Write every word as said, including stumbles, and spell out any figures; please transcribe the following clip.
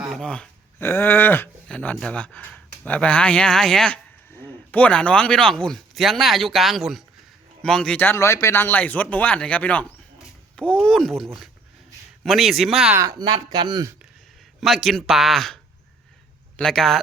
เนาะเออแน่นอนแต่ว่า ไปไปหาแหหาแห พูดน่ะน้องพี่น้องบุญเสียงหน้าอยู่กลางบุญ มองที่จันร้อยไปนั่งไล่สดเมื่อวานนี่ครับพี่น้อง พูนพูนพูน มื่อนี้สิมานัดกัน มากินปลา แล้วก็